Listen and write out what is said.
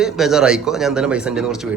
ബേജാറായിക്കോ, ഞാൻ എന്തായാലും പൈസ എന്റെ കുറച്ച്.